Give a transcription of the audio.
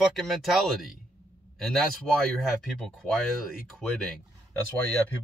Fucking mentality. And that's why you have people quietly quitting. That's why you have people